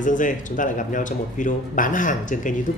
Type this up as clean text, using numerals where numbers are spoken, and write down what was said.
Dương Dê, chúng ta lại gặp nhau trong một video bán hàng trên kênh YouTube.